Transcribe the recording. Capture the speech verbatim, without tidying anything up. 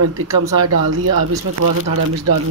टिक्का मसाला डाल दिया। अब इसमें थोड़ा सा हरा मिर्च डालूँगा।